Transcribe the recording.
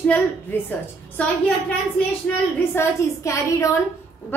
Research. So here translational research is carried on.